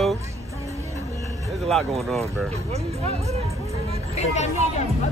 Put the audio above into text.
There's a lot going on, bro.